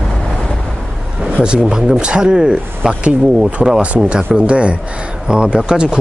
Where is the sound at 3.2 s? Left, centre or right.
Centre.